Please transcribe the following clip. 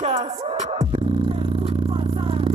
Casse.